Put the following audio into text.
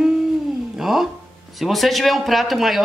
Ó. Se você tiver um prato maior,